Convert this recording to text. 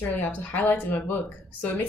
Have to highlight in my book. So it makes